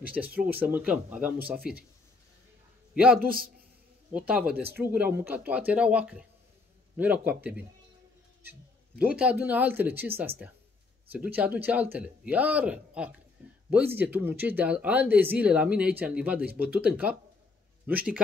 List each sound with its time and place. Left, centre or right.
0.2 s speech: centre
1.6 s a man's voice: right
2.9 s a sound: centre
3.2 s a man's voice: right
4.1 s speech: centre